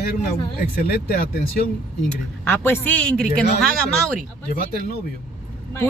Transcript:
Hacer una excelente atención, Ingrid. Ah, pues sí, Ingrid, que nos haga Mauri. Llévate el novio.